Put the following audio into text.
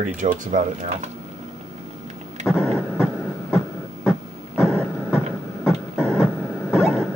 Dirty jokes about it now.